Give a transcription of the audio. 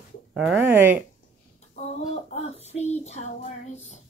All right. All of three towers.